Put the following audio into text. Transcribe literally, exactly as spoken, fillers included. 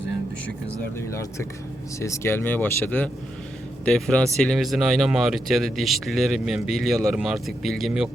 Yani düşük hızlarda bile artık ses gelmeye başladı. Diferansiyelimizin ayna mariti ya da dişlileri mi, bilyaları mı artık bilgim yok.